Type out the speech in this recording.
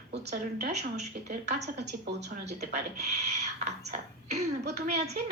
উচ্চারণটা সংস্কৃতের কাছাকাছি পৌঁছানো যেতে পারে। আচ্ছা, প্রথমে আছে।